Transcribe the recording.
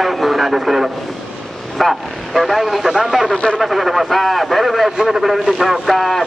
イムなんですけれども、さあ、第2ヒート頑張ると言っておりましたけれども、さあどれぐらい縮めてくれるんでしょうか。